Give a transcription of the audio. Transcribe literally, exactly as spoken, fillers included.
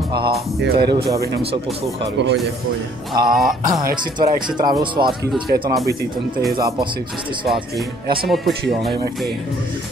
Aha, jo. To je dobře, abych nemusel poslouchat. V pohodě, v pohodě. A jak jsi, tvra, jak jsi trávil svátky, teďka je to nabitý, ten ty zápasy přes ty svátky. Já jsem odpočíval, nevím, jak ty.